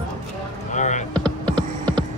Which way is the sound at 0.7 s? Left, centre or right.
Left.